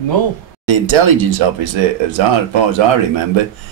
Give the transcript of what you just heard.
No. The intelligence officer, as far as I remember,